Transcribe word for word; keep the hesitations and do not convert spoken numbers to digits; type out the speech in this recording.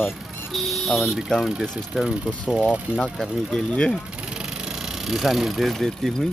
अवंतिका उनके सिस्टर उनको show off ना करने के लिए दिशा निर्देश देती हुई।